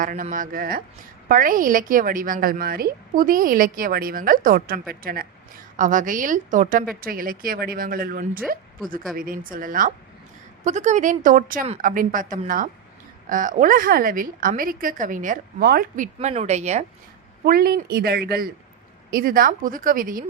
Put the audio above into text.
காரணமாக பழைய இலக்கிய வடிவங்கள் மாறி புதிய இலக்கிய வடிவங்கள் தோற்றம் பெற்றன. அவ்வகையில் தோற்றம் பெற்ற இலக்கிய வடிவங்களுள் ஒன்று புதுக்கவிதைன்னு சொல்லலாம். புதுக்கவிதையின் தோற்றம் அப்படின்னு பார்த்தோம்னா, உலக அளவில் அமெரிக்க கவிஞர் வால்ட் விட்மனுடைய புல்லின் இதழ்கள் இதுதான் புதுக்கவிதையின்.